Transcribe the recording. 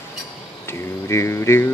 Do do do.